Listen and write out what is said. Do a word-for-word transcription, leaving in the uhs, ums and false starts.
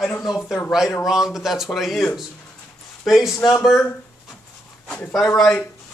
I don't know if they're right or wrong, but that's what I use. Base number, if I write